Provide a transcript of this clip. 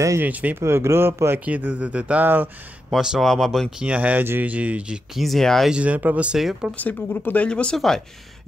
Gente, vem pro meu grupo aqui, tal, mostra lá uma banquinha red de R$ 15, dizendo pra você ir pro grupo dele e você vai.